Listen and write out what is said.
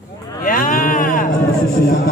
Ya. Silakan.